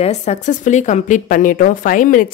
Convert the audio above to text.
Successfully complete பண்ணிட்டோம். 5 minutes.